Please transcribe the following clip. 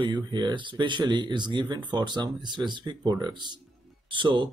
You here, especially is given for some specific products. So